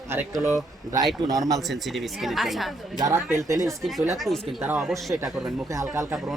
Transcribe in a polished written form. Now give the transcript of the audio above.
আরেকটা হলো dry two normal sensitive স্কিনের জন্য। যারা তেল তেলে স্কিন, তৈলাক্ত স্কিন, তারা অবশ্যই এটা করবেন। মুখে হালকা হালকা ব্রণ।